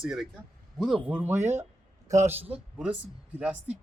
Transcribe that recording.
Gereken. Bu da vurmaya karşılık burası plastik.